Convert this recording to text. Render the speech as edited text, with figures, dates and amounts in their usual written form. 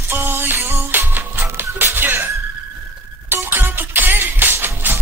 For you. Yeah. Don't complicate it.